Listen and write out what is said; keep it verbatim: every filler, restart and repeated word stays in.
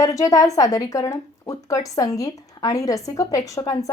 दर्जेदार सादरीकरण, उत्कट संगीत आणि रसिक प्रेक्षकांचा.